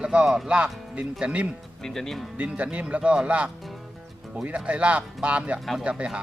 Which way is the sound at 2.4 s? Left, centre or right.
Right.